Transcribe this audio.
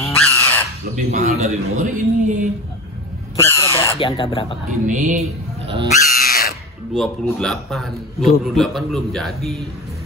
Lebih mahal dari Nuri ini. Kira-kira di angka berapa, Kang? Ini 28. 28 belum jadi.